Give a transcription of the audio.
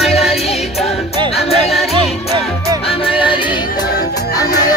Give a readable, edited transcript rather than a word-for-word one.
Margarita, a Margarita, a Margarita, a Margarita.